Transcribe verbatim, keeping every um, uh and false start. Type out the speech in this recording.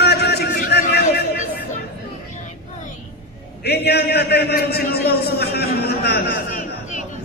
Tahajjud sin kita niyo. Inyan tatay maun sin Allah Subhanahu wa Ta'ala.